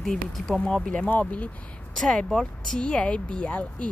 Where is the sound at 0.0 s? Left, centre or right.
Centre; by 1.2 s left.